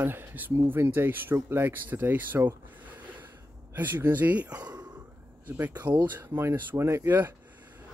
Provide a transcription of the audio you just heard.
It's moving day stroke legs today, so as you can see, it's a bit cold, -1 out here.